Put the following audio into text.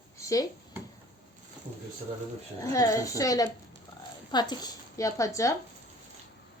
Şey. Gösterebilirim şöyle. He, şöyle patik yapacağım.